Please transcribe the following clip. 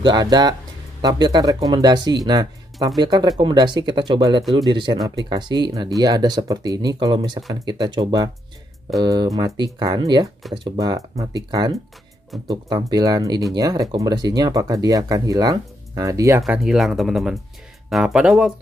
Ada tampilkan rekomendasi. Nah, tampilkan rekomendasi kita coba lihat dulu di recent aplikasi. Nah, dia ada seperti ini. Kalau misalkan kita coba matikan ya, kita coba matikan untuk tampilan ininya, rekomendasinya, apakah dia akan hilang? Nah, dia akan hilang teman-teman. Nah, pada waktu